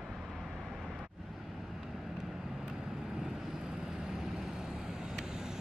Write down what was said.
(no speech)